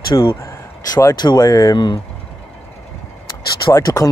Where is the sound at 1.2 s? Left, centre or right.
Left.